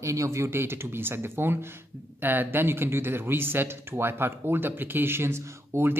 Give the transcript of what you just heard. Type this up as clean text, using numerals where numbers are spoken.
Any of your data to be inside the phone. Then you can do the reset to wipe out all the applications, all the